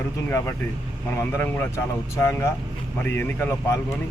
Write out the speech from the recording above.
జరుగుతుంది కాబట్టి మనం అందరం కూడా చాలా ఉత్సాహంగా మరి ఎన్నికల్లో పాల్గొని.